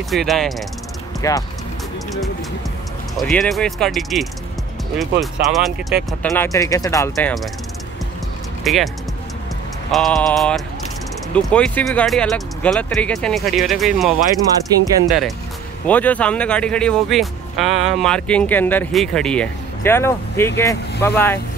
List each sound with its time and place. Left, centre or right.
0.1 s speech: centre
1.2 s speech: centre
3.2 s speech: centre
8.6 s speech: centre